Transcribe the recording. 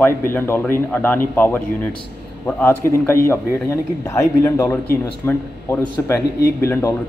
$5 billion in Adani power units. और आज के दिन का ये अपडेट है, यानी कि 2.5 बिलियन डॉलर की इन्वेस्टमेंट और उससे पहले 1 बिलियन डॉलर।